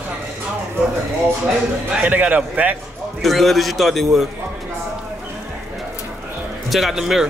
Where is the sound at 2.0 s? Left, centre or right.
Right.